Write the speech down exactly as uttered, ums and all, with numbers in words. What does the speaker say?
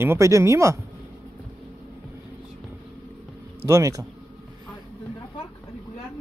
И мы пойдем мимо домика. А дендропарк регулярно.